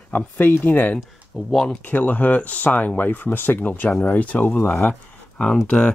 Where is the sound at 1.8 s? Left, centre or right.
Left.